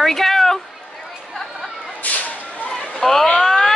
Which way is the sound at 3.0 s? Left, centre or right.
Centre.